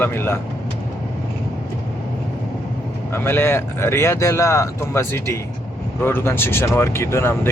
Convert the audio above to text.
ಇಲ್ಲ. ಆಮೇಲೆ ರಿಯಾದೆಲ್ಲ ತುಂಬ city, road construction work ಇದ್ದು ನಮ್ದು.